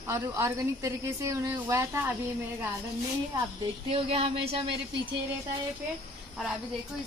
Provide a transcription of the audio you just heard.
और ऑर्गेनिक तरीके से उन्हें उगाया था। अभी ये मेरे गार्डन में ही आप देखते होंगे, हमेशा मेरे पीछे ही रहता है ये पेड़। और अभी देखो।